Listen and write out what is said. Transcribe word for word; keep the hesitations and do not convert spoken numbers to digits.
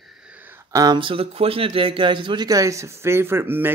Um, so the question of the day, guys, is what's your guys' favorite Mega